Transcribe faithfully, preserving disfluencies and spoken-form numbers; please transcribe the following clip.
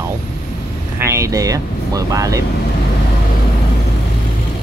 Hai đĩa mười ba clip.